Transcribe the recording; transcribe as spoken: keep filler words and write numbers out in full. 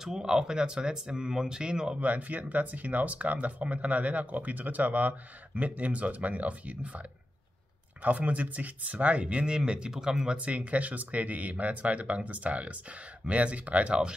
Auch wenn er zuletzt im Monteno über einen vierten Platz nicht hinauskam, davor mit Hanna Lennart Dritter war, mitnehmen sollte man ihn auf jeden Fall. V fünfundsiebzig zwei, wir nehmen mit die Programmnummer zehn, Cassius Clay punkt de, meine zweite Bank des Tages. Wer sich breiter aufstellt.